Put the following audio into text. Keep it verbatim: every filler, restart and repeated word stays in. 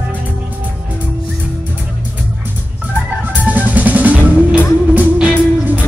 (no speech)